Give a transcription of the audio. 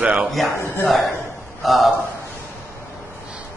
Out. Yeah, all right.